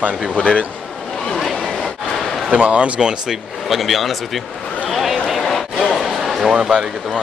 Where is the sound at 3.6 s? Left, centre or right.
Centre.